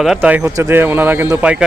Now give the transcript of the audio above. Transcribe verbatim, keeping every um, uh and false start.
বাজার, তাই হচ্ছে যে ওনারা কিন্তু পাইকারি।